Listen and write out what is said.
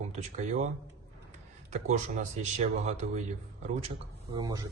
Com.ua. Також у нас є ще багато видів ручок. Ви можете.